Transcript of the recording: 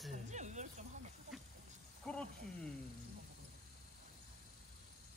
의외로 좀 하네. 그렇지.